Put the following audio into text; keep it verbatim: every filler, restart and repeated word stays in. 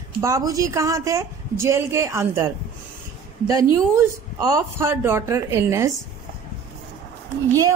बाबूजी कहाँ थे? जेल के अंदर। The news of her daughter illness, ये।